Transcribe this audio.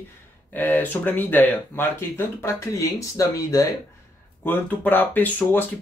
sobre a minha ideia. Marquei tanto para clientes da minha ideia, quanto para pessoas que